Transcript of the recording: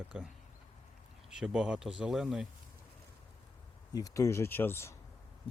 Така. Ще багато зеленої. І в той же час.